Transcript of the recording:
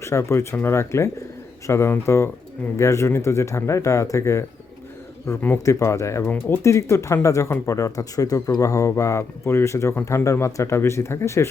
পরিচ্ছন্ন রাখলে সাধারণত গ্যাসজনিত যে ঠান্ডা এটা থেকে মুক্তি পাওয়া যায়। এবং অতিরিক্ত ঠান্ডা যখন পড়ে, অর্থাৎ শৈত্যপ্রবাহ বা পরিবেশে যখন ঠান্ডার মাত্রাটা বেশি থাকে, সে